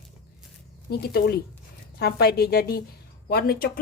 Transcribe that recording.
Ni kita uli sampai dia jadi warna coklat.